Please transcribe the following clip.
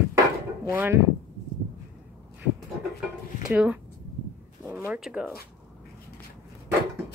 1, 2, one more to go.